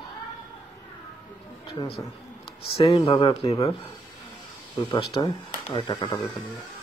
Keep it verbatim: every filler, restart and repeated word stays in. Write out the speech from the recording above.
ঠিক আছে। সেমভাবে আপনি এবার ওই পাশটায় আরেকটা কাঁটা বেঁধে নেবেন।